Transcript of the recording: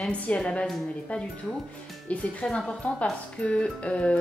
Même si à la base il ne l'est pas du tout. Et c'est très important parce que